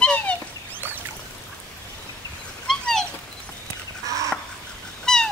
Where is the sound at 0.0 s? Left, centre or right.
Centre.